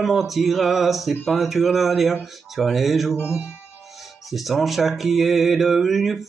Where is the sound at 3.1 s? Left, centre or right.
Left.